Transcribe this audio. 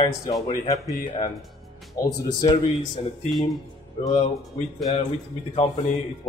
They are very happy, and also the service and the team with the company, it